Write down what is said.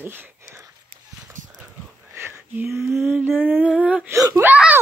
Wow!